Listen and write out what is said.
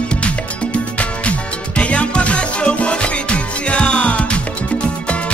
Ɛyɛ ampa sɛ owuo firi tete a.